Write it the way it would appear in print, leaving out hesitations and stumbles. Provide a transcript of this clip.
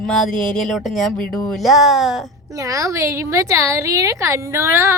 ഇമാതിരി ഏരിയയിലോട്ട് ഞാൻ വിടൂല. ഞാൻ വരുമ്പോ ചാറിയെ കണ്ടോളാം.